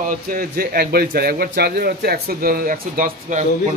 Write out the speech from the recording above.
হচ্ছে যে একবারই চার্জ, একবার চার্জ হচ্ছে 110।